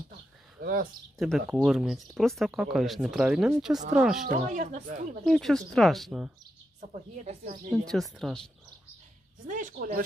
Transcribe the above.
Раз. Тебе кормять. Просто какаєш неправильно, нічого страшного. Да, я на стулі, мене Нічого страшного. Сапоги обязательно. Нічого страшного. Знаєш, Коля,